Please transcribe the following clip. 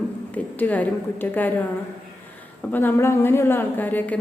തെറ്റുകാരും കുറ്റക്കാരുമാണ്. അപ്പോൾ നമ്മൾ അങ്ങനെയുള്ള ആൾക്കാരെയൊക്കെ.